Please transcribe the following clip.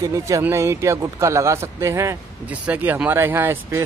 के नीचे हमने ईंट या गुटका लगा सकते हैं, जिससे कि हमारा यहाँ स्पेस।